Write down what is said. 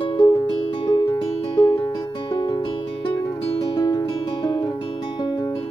(no speech)